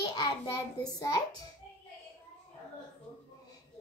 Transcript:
And then this side.